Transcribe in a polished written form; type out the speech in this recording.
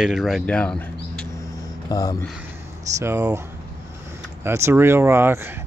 Right down. So that's a real rock.